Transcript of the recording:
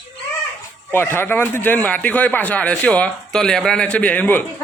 પઠાટમાંથી જઈને માટી ખોઈ પાછો આડે છે હો તો લેબરા ને છે બેહીન બોલ.